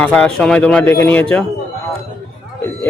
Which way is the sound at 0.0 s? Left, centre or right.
Centre.